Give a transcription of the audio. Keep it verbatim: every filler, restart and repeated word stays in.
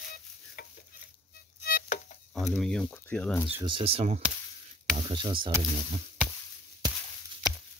Alüminyum kutuya benziyor ses ama arkadaşlar sarılmadan.